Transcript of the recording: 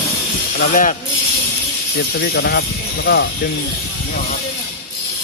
อันดับแรก เสียบสวิตช์ก่อนนะครับ แล้วก็ดึงนี้ออกครับ